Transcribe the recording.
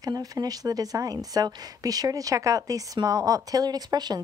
Gonna finish the design. So be sure to check out the small Taylored Expressions.